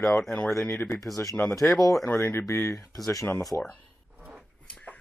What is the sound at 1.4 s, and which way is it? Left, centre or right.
Speech, left.